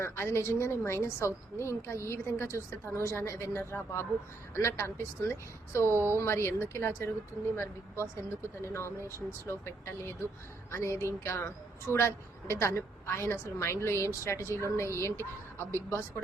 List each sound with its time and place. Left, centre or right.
0.0 s a woman's voice: left
5.9 s speech: right
6.1 s a woman's voice: left